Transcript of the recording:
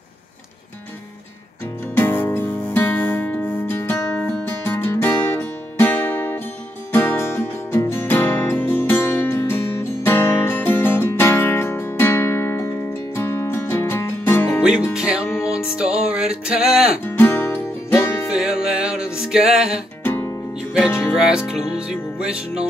We were counting one star at a time, and one fell out of the sky. You had your eyes closed, you were wishing on.